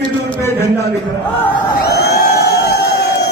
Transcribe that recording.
दूर पे झंडा दिख रहा है।